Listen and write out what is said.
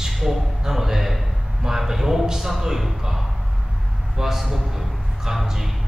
子なので、まあやっぱ陽気さというかはすごく感じ。